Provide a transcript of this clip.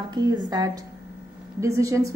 Is that decisions.